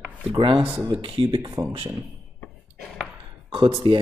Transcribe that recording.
The graphs of a cubic function cuts the